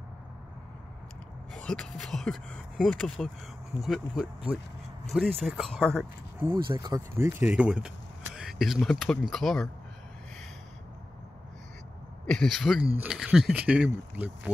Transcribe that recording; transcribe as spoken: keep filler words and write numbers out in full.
What the fuck? What the fuck? What, what, what, what is that car? Who is that car communicating with? Is my fucking car. And it's fucking communicating with, like, what?